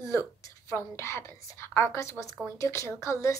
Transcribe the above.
Looked from the heavens. Arcas was going to kill Callisto.